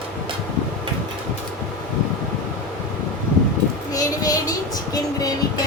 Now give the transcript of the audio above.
వేడి వేడి chicken gravy.